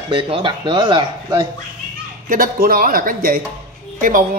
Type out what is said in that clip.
Biệt nổi bật nữa là đây, cái đít của nó là các anh chị, cái bông.